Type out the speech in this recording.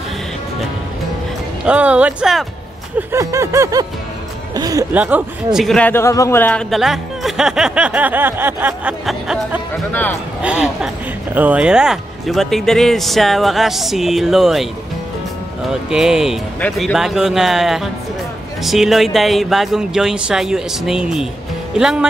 Oh, what's up? Lako, sigurado ka bang wala kang dala? Ano na? Oh, ayan na. Dumating na rin sa wakas si Lloyd. Okay. Bagong, si Lloyd ay bagong join sa US Navy. Ilang